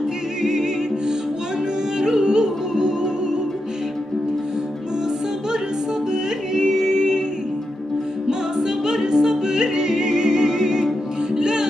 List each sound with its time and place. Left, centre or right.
0.4 s music: centre
6.1 s music: centre
8.3 s music: centre